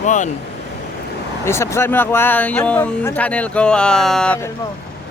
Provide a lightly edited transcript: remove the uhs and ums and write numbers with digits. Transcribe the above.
Come on. I-subscribe mo ako yung channel ko. Channel mo?